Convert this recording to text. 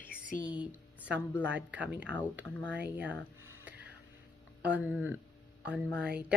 See some blood coming out on my.